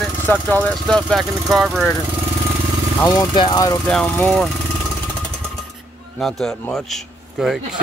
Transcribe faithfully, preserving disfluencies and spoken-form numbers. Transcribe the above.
It sucked all that stuff back in the carburetor. I want that idle down more. Not that much. Go ahead.